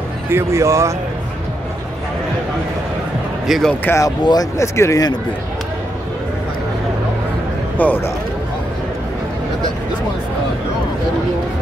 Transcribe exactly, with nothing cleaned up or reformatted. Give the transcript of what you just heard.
Here we are. Here go Cowboy. Let's get an interview. Hold on. This one's uh,